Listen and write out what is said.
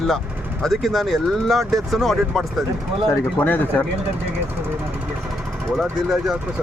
ಇಲ್ಲ. ಅದಕ್ಕೆ ನಾನು ಎಲ್ಲ ಡೆತ್ಸನ್ನು ಆಡಿಟ್ ಮಾಡಿಸ್ತಾ ಇದ್ದೀನಿ. ಸರ್, ಈಗ ಕೊನೆಯದು ಸರ್. ಕೋಲಾರ ಜಿಲ್ಲಾ ಆಸ್ಪತ್ರೆ.